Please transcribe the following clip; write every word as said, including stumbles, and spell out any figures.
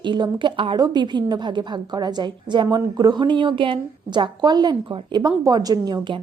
ইলমকে আরও বিভিন্ন ভাগে ভাগ করা যায়, যেমন গ্রহণীয় জ্ঞান যা কল্যাণকর এবং বর্জনীয় জ্ঞান।